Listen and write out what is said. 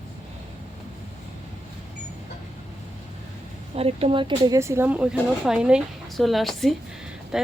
আরেকটা মার্কেটে গেছিলাম, ওইখানেও পাই নাই, চলে আসছি। তাই।